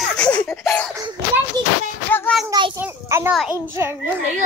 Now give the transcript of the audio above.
Joke lang guys, ano, angel.